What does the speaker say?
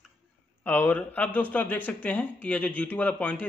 और अब दोस्तों आप देख सकते हैं कि यह जो G2 वाला पॉइंट है।